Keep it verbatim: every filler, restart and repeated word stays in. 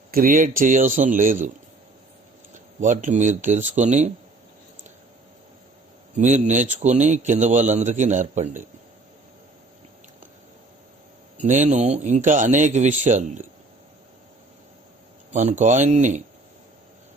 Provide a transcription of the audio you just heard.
Create చేయవసరం లేదు. వాటిని మీరు తెలుసుకొని, మీరు నేర్చుకొని కింద వాళ్ళందరికీ నేర్పండి. నేను ఇంకా అనేక విషయాలు మన కాయిన్ని.